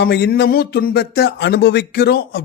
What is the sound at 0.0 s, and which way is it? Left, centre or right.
A man's voice, left.